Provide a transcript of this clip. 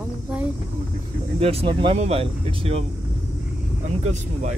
Mobile. That's not my mobile. It's your uncle's mobile.